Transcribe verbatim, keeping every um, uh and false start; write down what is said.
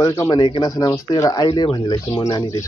Welcome अनि एकना नमस्ते। र अहिले भनेलाई चाहिँ म नानीले।